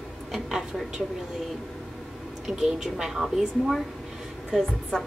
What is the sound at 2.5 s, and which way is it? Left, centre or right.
A woman's voice, centre.